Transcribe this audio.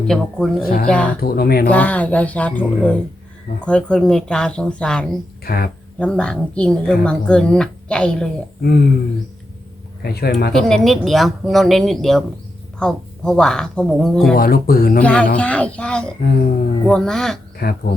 เจ้าพระคุณเอ้ยจ้า สาธุเนาะแม่เนาะ จ้ายายสาธุเลย เนาะ คอยคนเมตตาสงสาร ครับ ลำบากจริงเรื่องมันเกินหนักใจเลยอะ อืมใครช่วยมา กินได้นิดเดียวนอนได้นิดเดียวพอหวาพอบุ๋ง กลัวลูกปืนเนาะแม่ ใช่ เนาะ ใช่ใช่ อืม กลัวมาก ครับผม